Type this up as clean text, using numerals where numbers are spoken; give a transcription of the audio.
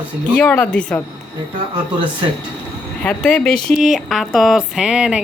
কি অর্ডার দিছত? একটা আতরের সেট। হাতে বেশি আতর সেন।